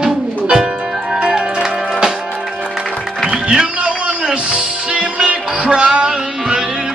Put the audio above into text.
You know when you see me crying, baby.